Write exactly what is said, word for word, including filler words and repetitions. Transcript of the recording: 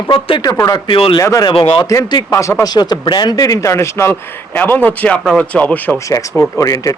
প্রত্যেকটা product pure leather এবং authentic, পাশাপাশি হচ্ছে ব্র্যান্ডেড ইন্টারন্যাশনাল এবং হচ্ছে আপনার হচ্ছে অবশ্যই অবশ্যই এক্সপোর্ট ওরিয়েন্টেড।